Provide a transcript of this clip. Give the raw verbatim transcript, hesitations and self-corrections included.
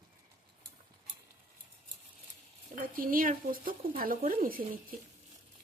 এবার চিনি আর পোস্ত খুব ভালো করে মিশিয়ে নিচ্ছি।